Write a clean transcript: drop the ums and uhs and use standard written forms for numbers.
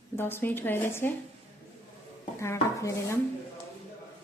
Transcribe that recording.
10 minute হয়ে গেছে, ঢাকনাটা খুলে নিলাম।